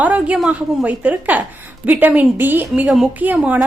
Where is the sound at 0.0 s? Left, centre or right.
Centre.